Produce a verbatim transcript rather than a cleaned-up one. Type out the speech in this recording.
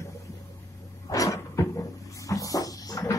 (no speech)